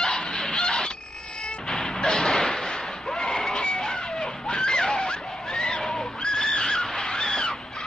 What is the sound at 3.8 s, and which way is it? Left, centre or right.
Screaming, centre.